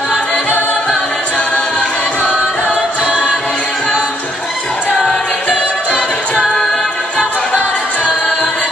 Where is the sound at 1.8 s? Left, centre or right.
Left.